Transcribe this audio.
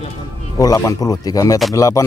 Oh, 80, 3 meter 8.